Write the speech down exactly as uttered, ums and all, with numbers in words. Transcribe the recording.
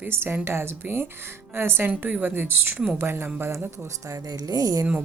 P sent has been sent to your registered mobile number ಅಂತ ತೋರಿಸ್ತಾ ಇದೆ ಇಲ್ಲಿ. ಏನು.